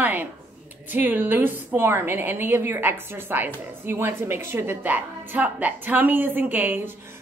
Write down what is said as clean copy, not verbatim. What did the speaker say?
To loose form in any of your exercises. You want to make sure that that tummy is engaged.